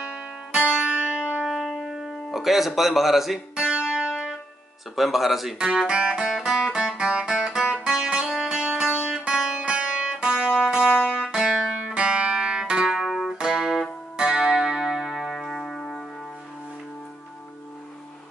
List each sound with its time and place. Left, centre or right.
0.0 s music: centre
2.3 s speech: centre
3.5 s music: centre
4.9 s speech: centre
5.9 s music: centre
12.8 s music: centre
14.1 s music: centre